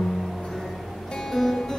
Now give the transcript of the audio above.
(no speech)